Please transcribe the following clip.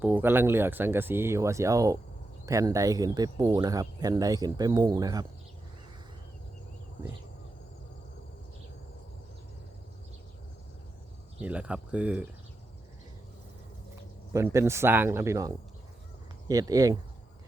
ปูกำลังเลือกสังกะสีอยู่ว่าสิเอาแผ่นใดขึ้นไปปูนะครับ แผ่นใดขึ้นไปมุงนะครับ นี่แหละครับคือ เปิ้นเป็นสร้างนะพี่น้อง เฮ็ดเอง